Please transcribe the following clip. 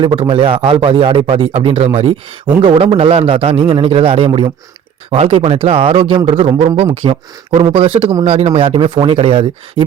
கேள்விப்பட்டிருப்போம் இல்லையா, ஆள் பாதி ஆடை பாதி அப்படின்ற மாதிரி. உங்கள் உடம்பு நல்லா இருந்தால் தான் நீங்கள் நினைக்கிறத அடைய முடியும். வாழ்க்கை பயணத்தில் ஆரோக்கியம்ன்றது ரொம்ப ரொம்ப முக்கியம். ஒரு 30 வருஷத்துக்கு முன்னாடி நம்ம யார்ட்டையுமே ஃபோனே கிடையாது.